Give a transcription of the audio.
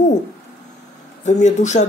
והם ידעו.